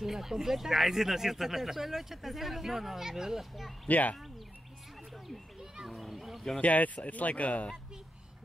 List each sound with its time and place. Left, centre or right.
0.0 s speech: centre
3.8 s speech: left
5.9 s a sound: centre
6.6 s speech: left